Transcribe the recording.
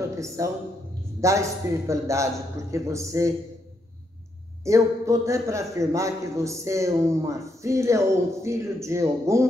Proteção da espiritualidade, porque você, eu estou até para afirmar que você é uma filha ou um filho de Ogum.